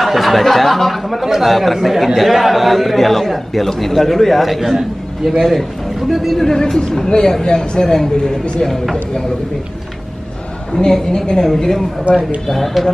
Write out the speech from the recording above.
Terus baca, praktekin berdialog, dialognya dulu ya. Bacain. Ya beres. Udah, ini udah revisi. Enggak, yang saya yang udah direvisi, yang lo ketik. Ini kan yang lo kirim apa di KHP kan.